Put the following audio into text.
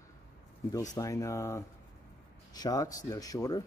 Bilstein shocks, they're shorter.